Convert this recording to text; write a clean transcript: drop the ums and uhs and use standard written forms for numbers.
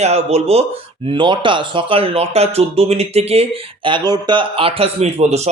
বলবো সকাল 9টা 14 মিনিট থেকে 11টা 28 মিনিট পর্যন্ত।